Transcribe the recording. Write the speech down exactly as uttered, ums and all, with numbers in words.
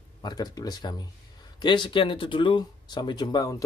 marketplace kami. Oke, sekian itu dulu. Sampai jumpa untuk